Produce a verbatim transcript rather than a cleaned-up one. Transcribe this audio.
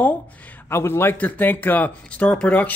I would like to thank uh, Star Productions.